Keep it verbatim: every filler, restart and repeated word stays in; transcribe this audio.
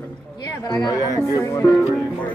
Yeah, but I got. I'm a get one.